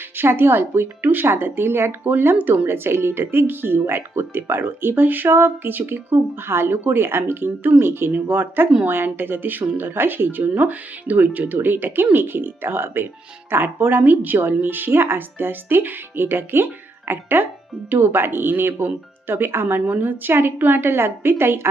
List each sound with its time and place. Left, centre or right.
0.2 s speech: right
1.1 s speech: right
2.3 s speech: right
2.6 s speech: right
8.1 s speech: right
10.6 s speech: right
11.5 s speech: right
14.0 s speech: right
19.3 s speech: right
19.9 s speech: right
20.3 s speech: right